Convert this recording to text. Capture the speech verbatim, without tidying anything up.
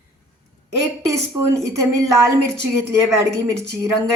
एक टीस्पून इथे मी लाल मिरची घेतली आहे, बॅडगी मिरची, रंग.